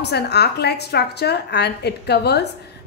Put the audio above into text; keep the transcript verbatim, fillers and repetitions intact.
An arc-like structure and it covers.